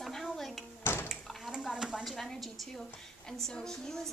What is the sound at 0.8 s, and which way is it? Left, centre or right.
Bathtub, left.